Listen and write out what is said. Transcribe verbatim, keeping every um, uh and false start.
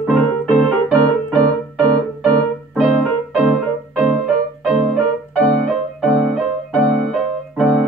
(no speech)